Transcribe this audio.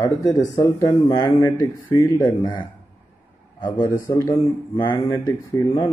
அடுத்து resultant magnetic field என்ன? அப்போ ரிசல்டன்ட் மேக்னெட்டிக் ஃபீல்ட்னா